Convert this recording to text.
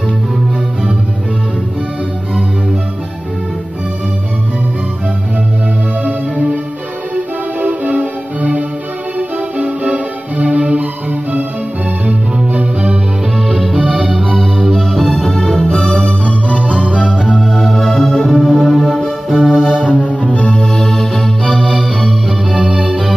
(no speech)